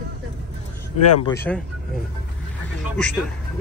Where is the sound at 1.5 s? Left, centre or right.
Centre.